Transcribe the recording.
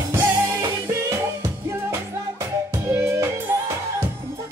Baby, your love is like tequila.